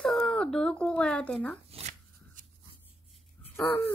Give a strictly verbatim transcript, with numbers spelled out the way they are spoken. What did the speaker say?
놀고 가야 되나? 음.